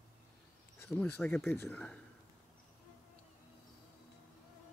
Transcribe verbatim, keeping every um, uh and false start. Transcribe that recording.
It's almost like a pigeon.